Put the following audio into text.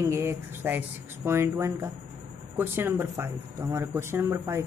Exercise 6.1 का question number 5। तो हमारा क्वेश्चन नंबर 5।